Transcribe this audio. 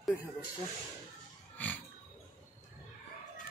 देखिए दोस्तों।